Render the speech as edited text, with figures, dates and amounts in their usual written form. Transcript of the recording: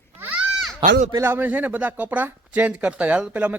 હાલો, પેલા અમે છે ને બધા કપડાં ચેન્જ કરતા. હાલો, પેલા અમે.